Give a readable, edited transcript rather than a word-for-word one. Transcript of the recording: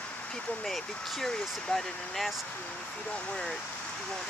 People may be curious about it and ask you, and if you don't wear it, you won't.